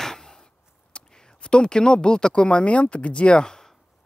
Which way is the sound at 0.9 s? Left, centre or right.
Left.